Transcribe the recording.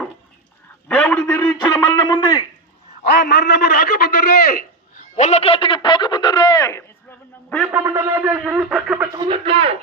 దేవుడు నిర్ణయించిన మరణం ఉంది. ఆ మరణము రాకముందరే, వల్లకాటికి పోకముందరే, దీపముండగానే ఇల్లు చక్క పెట్టుకున్నట్లు.